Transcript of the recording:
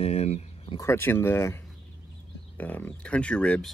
And I'm crutching the country ribs.